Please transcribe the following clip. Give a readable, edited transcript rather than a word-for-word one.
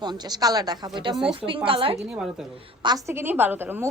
50। Colour দেখাবো, এটা move pink colour, 5 থেকে নিয়ে 12-13।